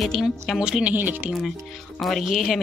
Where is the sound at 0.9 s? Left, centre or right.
Right.